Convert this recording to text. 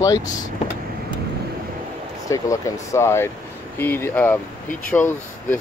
Lights. Let's take a look inside. He chose this.